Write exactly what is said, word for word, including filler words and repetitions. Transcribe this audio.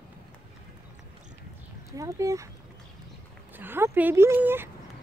यहाँ पे, यहाँ पे भी नहीं है।